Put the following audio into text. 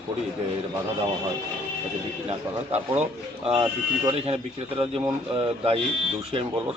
করি যে এর বাধা দেওয়া হয় যাতে বিক্রি না করা হয়। তারপরেও বিক্রি করে। এখানে বিক্রেতারা যেমন দায়ী, দোষী আমি বলবো।